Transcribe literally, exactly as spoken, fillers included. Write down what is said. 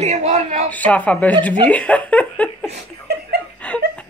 Szafa bez drzwi.